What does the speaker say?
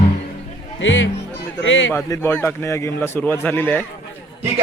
मित्रांनो, बादलीत बॉल टाकणे या गेमला सुरुवात झालेली आहे.